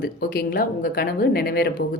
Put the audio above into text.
ஓகேங்களா? உங்கள் கனவு நிறைவேற போகுது.